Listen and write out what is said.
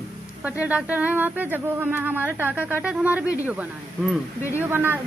Patel doctor हैं वहाँ पे, जब वो हमारे टाका काटे तो हमारे वीडियो बनाए। वीडियो।